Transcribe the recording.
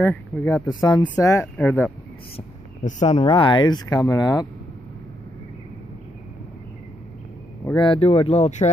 We got the sunset, or the sunrise coming up. We're gonna do a little